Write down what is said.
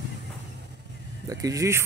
Daqui de Juiz.